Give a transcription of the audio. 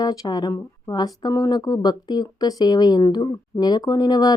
చారము. వాస్తవమునకు భక్తియుక్త సేవయందు నెలకొనిన వారు.